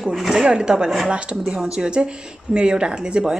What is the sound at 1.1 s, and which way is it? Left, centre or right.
A woman's voice, right.